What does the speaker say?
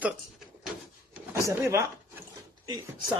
Hacia arriba y sale.